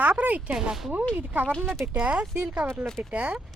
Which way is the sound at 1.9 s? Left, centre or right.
Right.